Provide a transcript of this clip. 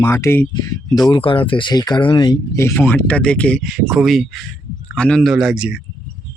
মাঠেই দৌড় করাতো, সেই কারণেই এই মাঠটা দেখে খুবই আনন্দ লাগছে।